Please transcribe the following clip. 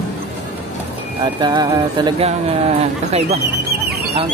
At talagang kakaiba ang